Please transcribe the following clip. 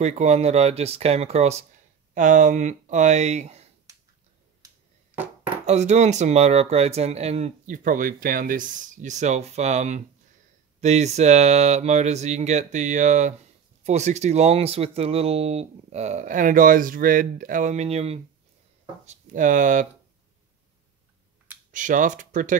Quick one that I just came across. I was doing some motor upgrades, and you've probably found this yourself. These motors, you can get the 460 longs with the little anodized red aluminium shaft protector.